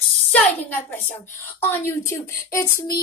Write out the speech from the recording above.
Exciting episode on YouTube. It's me,